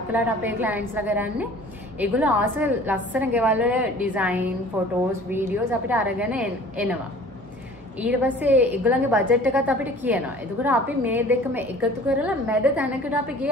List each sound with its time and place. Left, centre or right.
0.1 s a woman's voice: centre
8.0 s a woman's voice: centre